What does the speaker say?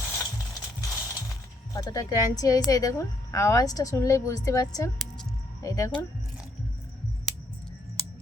কতটা ক্রাঞ্চি হয়েছে এই দেখুন, আওয়াজটা শুনলেই বুঝতে পারছেন। এই দেখুন।